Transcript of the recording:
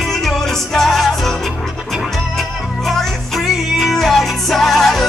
In your disguise? Are you free? Are you tired?